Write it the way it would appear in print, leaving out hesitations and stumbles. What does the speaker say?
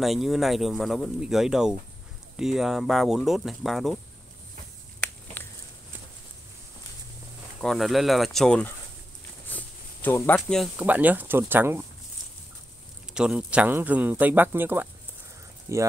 Này như này rồi mà nó vẫn bị gãy đầu đi, 3-4 đốt này, 3 đốt. Còn ở đây là chồn, chồn Bắc nhá các bạn nhé, chồn trắng, chồn trắng rừng Tây Bắc nhé các bạn. Thì